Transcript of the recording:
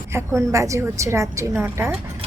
এখন বাজে হচ্ছে রাত্রি 9টা।